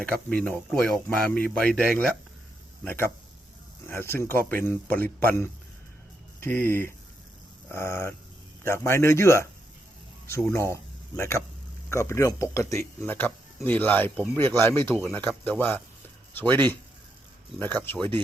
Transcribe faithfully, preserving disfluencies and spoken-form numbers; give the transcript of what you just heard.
นะครับมีหน่อกล้วยออกมามีใบแดงแล้ว นะครับ ซึ่งก็เป็นผลิตภัณฑ์ ที่ จากไม้เนื้อเยื่อ สู่หน่อนะครับก็เป็นเรื่องปกตินะครับนี่ลายผมเรียกลายไม่ถูกนะครับแต่ว่า สวยดี นะครับสวยดี